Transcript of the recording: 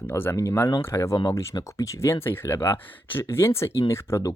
Za minimalną krajową mogliśmy kupić więcej chleba czy więcej innych produktów.